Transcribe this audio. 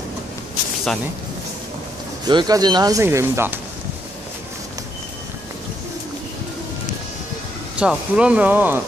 비싸네. 여기까지는 환승이 됩니다. 자, 그러면.